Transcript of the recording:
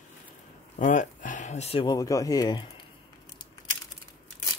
Alright, let's see what we got here.